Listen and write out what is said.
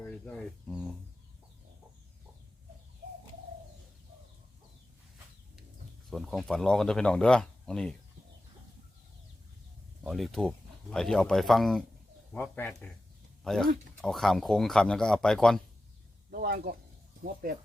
เลย ส่วนความฝันรอกันเด้อพี่น้องเด้อวันนี้เอาเลขทูบไปที่เอาไปฟัง หัวแปดเลย ไปเอาขามโค้งขามหยังก็เอาไปก่อน ระหว่างก็หัวเป็ด